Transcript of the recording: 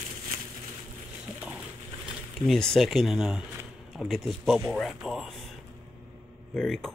So, give me a second and I'll get this bubble wrap off. Very cool.